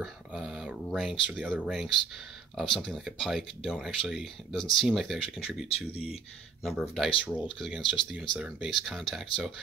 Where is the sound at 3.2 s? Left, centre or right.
Centre.